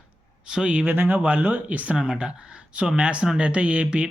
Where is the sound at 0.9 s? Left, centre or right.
Right.